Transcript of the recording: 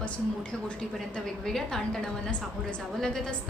पासून मोठ्या गोष्टीपर्यंत वेगवेगळ्या ताणतणावांना सामोरं जावं लागत असतं.